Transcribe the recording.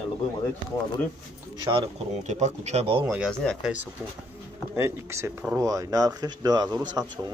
Любой модели телефон дорем. Шаҳри Қурғонтепа, кӯчаи Баҳор, магазини Акаи Супон. X Pro, нархиш 2100 сомон.